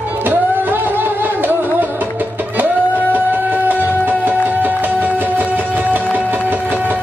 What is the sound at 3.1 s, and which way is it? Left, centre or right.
Music, right.